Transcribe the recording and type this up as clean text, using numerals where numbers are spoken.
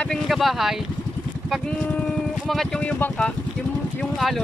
Aming kabahay, pag umangat yung bangka, yung alon,